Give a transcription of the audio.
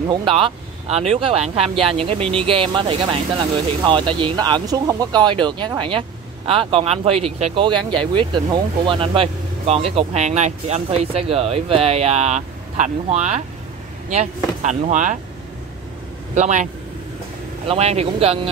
Huống đó. Nếu các bạn tham gia những cái mini game á, thì các bạn sẽ là người thiệt thòi, tại vì nó ẩn xuống không có coi được nha các bạn nhé. Đó, còn anh Phi thì sẽ cố gắng giải quyết tình huống của bên anh Phi. Còn cái cục hàng này thì anh Phi sẽ gửi về Thạnh Hóa nhé, Thạnh Hóa, Long An. Long An thì cũng gần.